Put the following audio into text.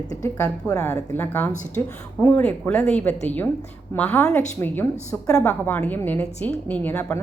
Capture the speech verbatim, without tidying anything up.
எடுத்துட்டு கற்பூர ஆரத்திலாம் காமிச்சிட்டு உங்களுடைய குலதெய்வத்தையும் மகாலட்சுமியும் சுக்கிர பகவானையும் நினச்சி நீங்கள் என்ன பண்ணணும்?